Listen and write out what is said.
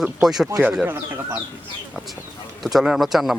65,000 টাকা per piece. আচ্ছা, তো চলেন আমরা 4 নাম্বার।